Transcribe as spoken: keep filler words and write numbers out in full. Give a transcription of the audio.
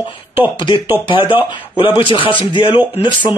Top des tops هذا. ولا بغيتي الخاتم ديالو نفس.